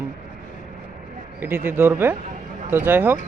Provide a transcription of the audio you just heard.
এটিতে ধরবে। তো যাই হোক।